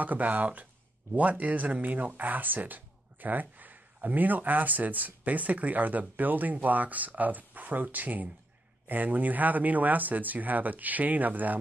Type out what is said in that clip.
About what is an amino acid, okay? Amino acids basically are the building blocks of protein. And when you have amino acids, you have a chain of them.